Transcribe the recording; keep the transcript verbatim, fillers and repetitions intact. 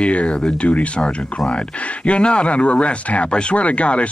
Here, the duty sergeant cried. You're not under arrest, Hap. I swear to God, I